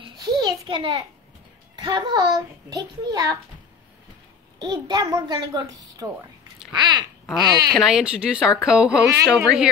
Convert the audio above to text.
He is gonna come home, pick me up, and then we're gonna go to the store. Oh, can I introduce our co-host over here?